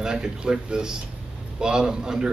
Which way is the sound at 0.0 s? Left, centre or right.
Centre.